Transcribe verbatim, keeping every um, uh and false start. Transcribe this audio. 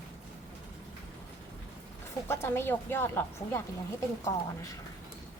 ฟุกก็จะไม่ยกยอดหรอก ฟุกอยากเลี้ยงให้เป็นกอนะคะ